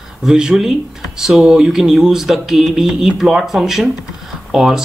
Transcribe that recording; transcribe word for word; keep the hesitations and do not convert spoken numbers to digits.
visually. So you can use the K D E plot function or